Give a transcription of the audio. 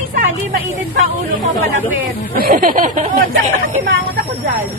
Sally, mainit pa ulo ko malapit. Oh, tsaka nakasimangot ako dyan.